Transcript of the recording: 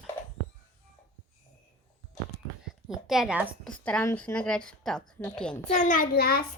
I teraz postaramy się nagrać tak na 5. Co na glas?